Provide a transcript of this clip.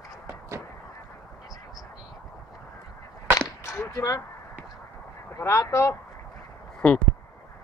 Ultima. Preparato.